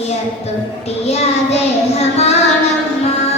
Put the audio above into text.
തൊട്ടിയ ദേഹമാണമ്മ.